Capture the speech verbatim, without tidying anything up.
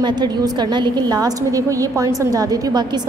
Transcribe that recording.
Method use करना, लेकिन last में देखो ये पॉइंट समझा देती हूँ, बाकी सब।